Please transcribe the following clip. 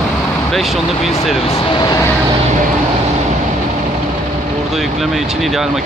5 tonluk vinçlerimiz. Burada yükleme için ideal makine.